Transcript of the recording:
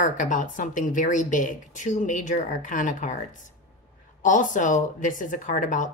About something very big, two major arcana cards. Also, this is a card about